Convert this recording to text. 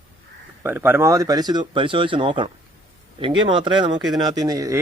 പരമാവധി പരിശോധിച്ച് നോക്കണം. എങ്കിൽ മാത്രമേ നമുക്ക് ഇതിനകത്ത് നിന്ന്.